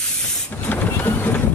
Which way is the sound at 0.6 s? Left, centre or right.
Left.